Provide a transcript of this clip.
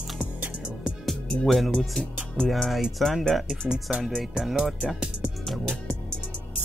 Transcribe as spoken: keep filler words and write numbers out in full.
Kuwena ukuthi uyayithanda, if uyithanda uyayidownloada, yabo.